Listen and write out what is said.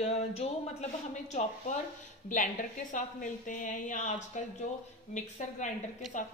जो मतलब हमें चॉपर ब्लेंडर के साथ मिलते हैं या आजकल जो मिक्सर ग्राइंडर के साथ।